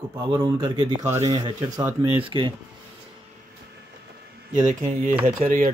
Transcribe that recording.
को power on करके दिखा रहे हैं, हैचर साथ में इसके। ये देखें, ये हैचर है।